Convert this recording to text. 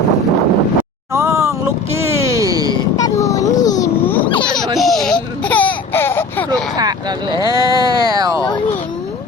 น้องลูกกี้ ตะนูนหิน ถนนหิน ครุขระเหรอลูก แล้ว หิน